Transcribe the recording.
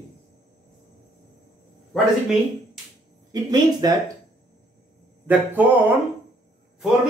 What does it mean? It means that the cone for